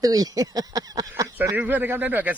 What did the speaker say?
ตุย สวัสดีเพื่อนๆนะครับนั่นหน่วยกับ